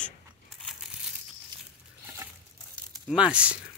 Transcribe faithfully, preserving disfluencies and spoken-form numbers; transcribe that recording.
Más.